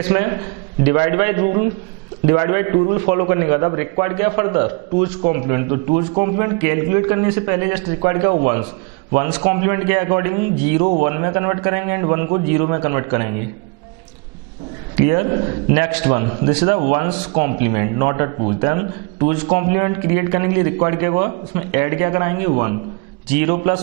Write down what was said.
इसमें divide by two rule follow करने का बाद रिक्वायर्ड क्या further two's complement. तो two's complement calculate करने से पहले जस्ट रिक्वायर्ड क्या once, once complement के अकॉर्डिंग 0 1 में कन्वर्ट करेंगे एंड 1 को 0 में कन्वर्ट करेंगे। Clear? Next one, this is the ones complement, not a two. Then two's complement create करने के लिए रिक्वायर्ड क्या हुआ, इसमें ऐड क्या कराएंगे 1, 0 प्लस।